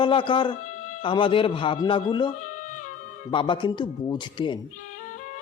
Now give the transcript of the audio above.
সরলাকার আমাদের ভাবনাগুলো বাবা কিন্তু বুঝতেন।